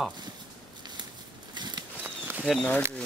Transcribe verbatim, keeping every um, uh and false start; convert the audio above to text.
Hit an artery.